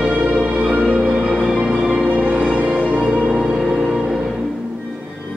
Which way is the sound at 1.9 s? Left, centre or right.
Right.